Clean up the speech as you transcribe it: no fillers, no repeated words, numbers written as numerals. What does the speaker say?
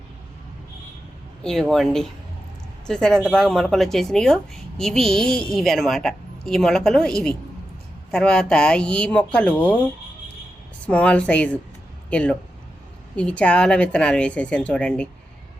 ఇవిగోండి, చూసారా ఎంత బాగా మొలకలు వచ్చేసినాయో. ఇవి అనమాట, ఈ మొలకలు ఇవి. తర్వాత ఈ మొక్కలు small size yellow, ఇవి చాలా విత్తనాలు వేసేసాను చూడండి.